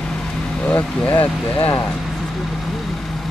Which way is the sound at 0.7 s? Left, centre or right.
Left.